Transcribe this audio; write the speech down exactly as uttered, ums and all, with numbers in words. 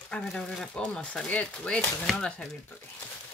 A ver, Aurora, ¿cómo has abierto esto? Que no lo has abierto bien.